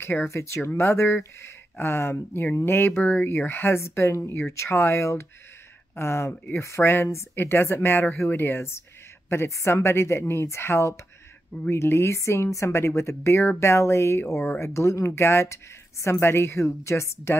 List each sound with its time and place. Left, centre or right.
0.0 s speech: left